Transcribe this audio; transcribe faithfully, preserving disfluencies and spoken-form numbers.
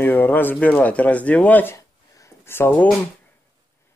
Ее разбирать, раздевать. Салон.